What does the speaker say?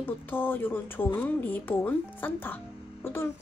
부터 이런 종, 리본, 산타, 루돌프.